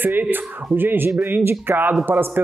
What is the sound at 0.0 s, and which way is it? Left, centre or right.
Speech, right.